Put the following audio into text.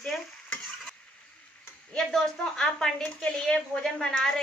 ये दोस्तों, आप पंडित के लिए भोजन बना रहे।